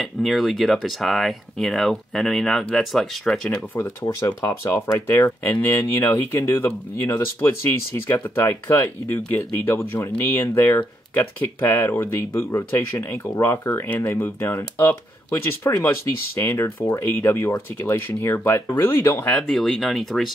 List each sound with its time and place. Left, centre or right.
0.0 s speech: centre
3.7 s speech: left
5.4 s speech: left
19.4 s speech: centre